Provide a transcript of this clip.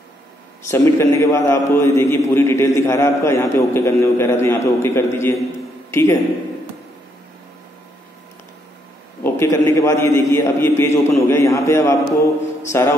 Submit करने के बाद आप देखिए पूरी डिटेल दिखा रहा है आपका। यहाँ पे ओके करने को कह रहा है तो यहाँ पे ओके कर दीजिए, ठीक है। ओके करने के बाद ये देखिए अब ये पेज ओपन हो गया। यहाँ पे अब आपको सारा